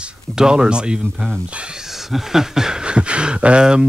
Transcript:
Dollars. Not even pounds.